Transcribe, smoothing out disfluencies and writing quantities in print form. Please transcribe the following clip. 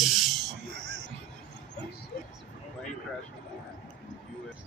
Plane crash in the U.S.